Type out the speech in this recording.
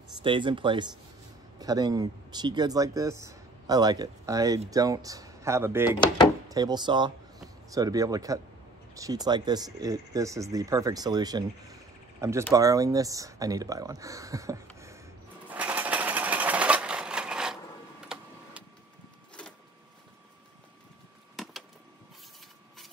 Stays in place. Cutting sheet goods like this, I like it. I don't have a big table saw, so to be able to cut sheets like this, this is the perfect solution. I'm just borrowing this. I need to buy one.